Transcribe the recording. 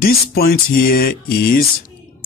This point here is